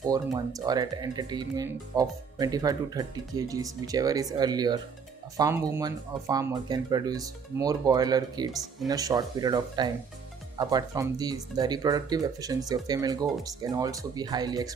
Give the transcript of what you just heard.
4 months or at entertainment of 25 to 30 kgs, whichever is earlier. A farm woman or farmer can produce more broiler kids in a short period of time. Apart from these, the reproductive efficiency of female goats can also be highly